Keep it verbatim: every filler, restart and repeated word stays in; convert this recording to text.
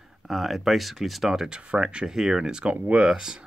Uh, it basically started to fracture here, and it's got worse.